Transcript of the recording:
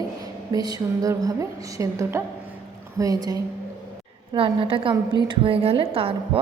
বেশ সুন্দরভাবে সেদ্ধটা হয়ে যায়। রান্নাটা কমপ্লিট হয়ে গেলে তারপর।